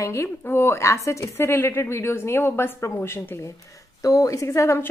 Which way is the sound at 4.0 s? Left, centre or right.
Left.